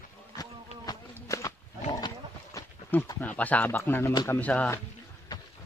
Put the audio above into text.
Oh. Napasabak na naman kami sa.